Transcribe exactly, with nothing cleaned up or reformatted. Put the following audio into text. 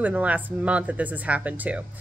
In the last month that this has happened to.